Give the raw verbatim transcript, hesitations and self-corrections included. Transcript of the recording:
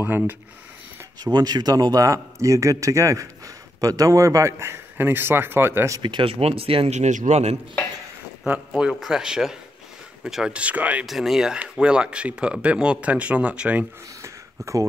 So once you've done all that, you're good to go. But don't worry about any slack like this, because once the engine is running, that oil pressure, which I described in here, will actually put a bit more tension on that chain according.